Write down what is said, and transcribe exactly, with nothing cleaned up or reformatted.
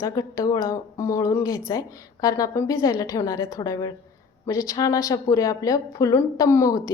घट्ट गोळा मळून घ्यायचा आहे, कारण आपण भिजायला ठेवणार आहे थोडा वेळ, म्हणजे छान अशा पुऱ्या आपल्या फुलून टम्म होतील.